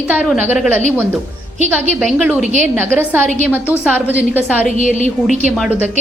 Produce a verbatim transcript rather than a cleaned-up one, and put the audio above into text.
ಇರೋ ನಗರಗಳಲ್ಲಿ ಒಂದು. ಹೀಗಾಗಿ ಬೆಂಗಳೂರಿಗೆ ನಗರ ಸಾರಿಗೆ ಮತ್ತು ಸಾರ್ವಜನಿಕ ಸಾರಿಗೆಯಲ್ಲಿ ಹೂಡಿಕೆ ಮಾಡುವುದಕ್ಕೆ.